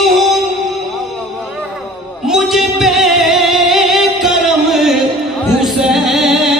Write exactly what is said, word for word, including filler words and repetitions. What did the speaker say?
हूँ, मुझे पे करम हुसैन।